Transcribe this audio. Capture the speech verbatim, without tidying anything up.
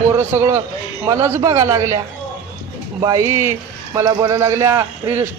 पोरं सगळं मलाच बघा लागल्या बाई, मला बोलायला लागल्या रील्स.